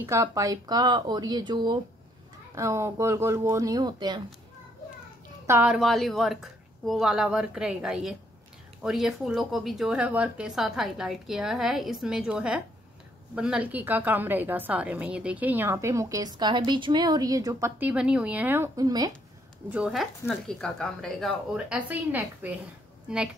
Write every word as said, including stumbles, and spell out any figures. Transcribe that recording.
का, पाइप का, और ये जो गोल गोल वो नहीं होते हैं तार वाली वर्क, वो वाला वर्क रहेगा ये। और ये फूलों को भी जो है वर्क के साथ हाईलाइट किया है। इसमें जो है नलकी का काम रहेगा सारे में। ये देखिए यहाँ पे मुकेश का है बीच में, और ये जो पत्ती बनी हुई है उनमें जो है नलकी का काम रहेगा। और ऐसे ही नेक पे है, नेक।